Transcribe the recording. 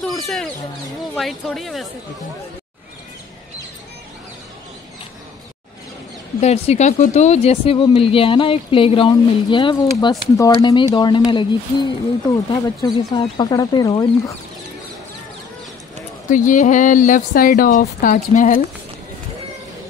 दूर से वो वाइट थोड़ी है वैसे। दर्शिका को तो जैसे वो मिल गया है ना, एक प्लेग्राउंड मिल गया है, वो बस दौड़ने में ही दौड़ने में लगी थी। यही तो होता है बच्चों के साथ, पकड़ते रहो इनको। तो ये है left side of Taj Mahal.